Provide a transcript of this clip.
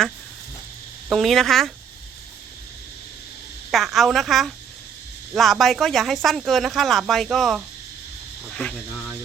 ตรงนี้นะคะ กะเอานะคะ หลาใบก็อย่าให้สั้นเกินนะคะ หลาใบก็